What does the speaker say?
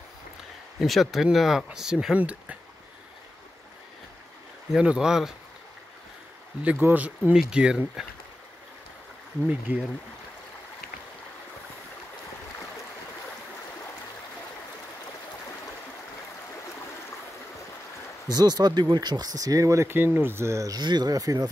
Imci ad tɣenna Si Mḥemmed, yan udɣar les gorges Miggirn. Miggirn. Ẓẓuẓt ɣad digun kecmeɣ s tesyin, walakin ur d jjideɣ ixef-inu.